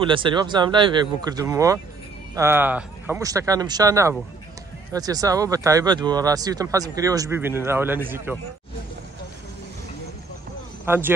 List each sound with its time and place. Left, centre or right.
0.0 s speech: centre
10.9 s speech: centre